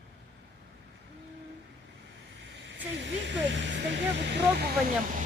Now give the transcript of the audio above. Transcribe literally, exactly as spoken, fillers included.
Цей виклик стає випробуванням.